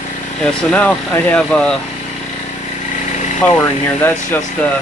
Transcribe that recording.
Yeah, so now I have power in here. That's just